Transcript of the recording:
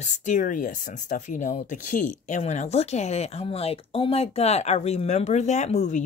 Mysterious and stuff, you know, the key. And when I look at it, I'm like, oh my God, I remember that movie.